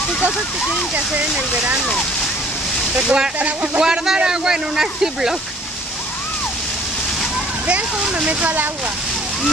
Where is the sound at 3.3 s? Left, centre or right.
Right.